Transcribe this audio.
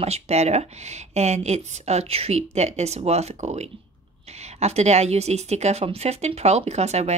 Much better, and it's a trip that is worth going. After that, I used a sticker from 15 Pro because I went